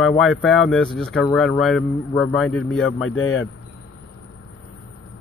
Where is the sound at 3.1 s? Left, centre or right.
Left.